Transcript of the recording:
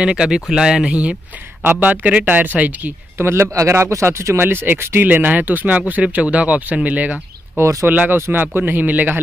मैंने कभी खुलाया नहीं है। अब बात करें टायर साइज की, तो मतलब अगर आपको 744 XT लेना है तो उसमें आपको सिर्फ 14 का ऑप्शन मिलेगा और 16 का उसमें आपको नहीं मिलेगा।